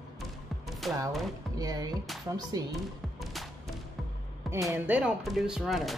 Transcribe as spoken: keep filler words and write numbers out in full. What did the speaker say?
Flower, yay, from seed. And they don't produce runners.